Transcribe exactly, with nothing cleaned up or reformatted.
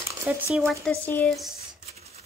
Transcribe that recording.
Let's see what this is.